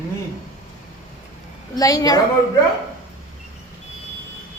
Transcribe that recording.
લઈને હેડો. બરાબર છે.